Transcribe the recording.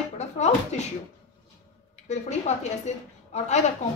Peripheral tissue. The free fatty acid are either.